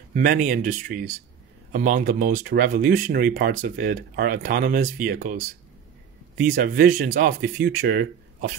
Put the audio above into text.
many industries. Among the most revolutionary parts of it are autonomous vehicles. These are visions of the future of